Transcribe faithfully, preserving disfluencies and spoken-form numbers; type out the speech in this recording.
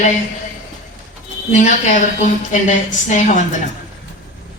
നിങ്ങൾക്കേവർക്കും എന്റെ സ്നേഹവന്ദനം.